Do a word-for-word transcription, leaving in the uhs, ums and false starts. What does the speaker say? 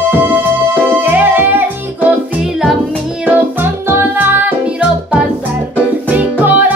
¿Qué le digo si la miro cuando la miro pasar? Mi corazón.